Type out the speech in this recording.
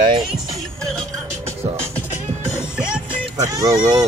So, about to roll.